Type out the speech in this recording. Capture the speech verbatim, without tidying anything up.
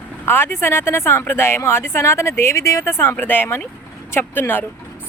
ఆది సనాతన సాంప్రదాయము, ఆది సనాతన దేవి దేవత సాంప్రదాయం అని చెప్తున్నారు.